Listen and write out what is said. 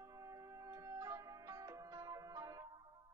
(no speech)